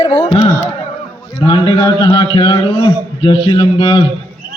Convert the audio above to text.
हा, भांडेगावचा हा खेळाडू जर्सी नंबर.